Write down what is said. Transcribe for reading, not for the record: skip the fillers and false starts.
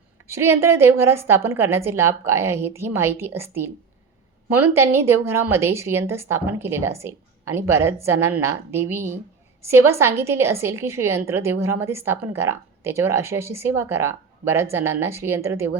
श्रीयंत्र देवघरात स्थापन करण्याचे लाभ काय आहेत हे माहिती असतील म्हणून त्यांनी देवघरामध्ये श्रीयंत्र स्थापन केलेलं असेल आणि बऱ्याच जणांना देवी सेवा सांगितलेली असेल की श्रीयंत्र देवघरामध्ये स्थापन करा, त्याच्यावर अशी अशी सेवा करा. बऱ्याच जणांना श्रीयंत्र देवघरात.